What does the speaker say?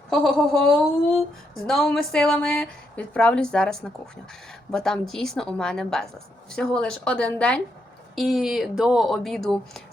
Хо-хо-хо-хо! З новими силами відправлюсь зараз на кухню, бо там дійсно у мене безлад. Всього лиш один день, і до обіду.